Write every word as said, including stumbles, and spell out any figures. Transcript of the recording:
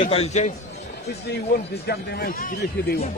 Ăsta ziceai? Păi de Ion, de geam de mea, cine de Ion?